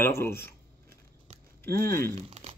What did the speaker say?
I love those. Mmm.